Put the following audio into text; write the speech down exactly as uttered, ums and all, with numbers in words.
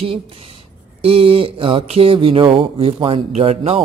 A, uh, K we know, we find right now.